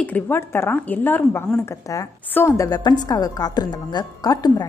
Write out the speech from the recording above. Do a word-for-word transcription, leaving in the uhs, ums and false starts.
Reward தரான், எல்லாரும் வாங்கணும் கத்த. ஸோ அந்த வெப்பன்ஸ்க்காக காத்திருந்தவங்க காட்டு.